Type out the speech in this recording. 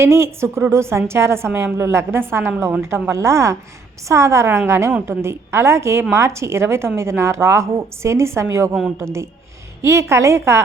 శని శుక్రుడు సంచార సమయంలో లగ్న స్థానంలో ఉండటం వల్ల సాధారణంగానే ఉంటుంది. అలాగే మార్చి 29న రాహు శని సంయోగం ఉంటుంది. ఈ కలయిక